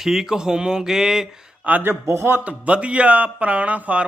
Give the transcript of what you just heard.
ٹھیک ہووو گے۔ اج بہت ودھیا پرانا۔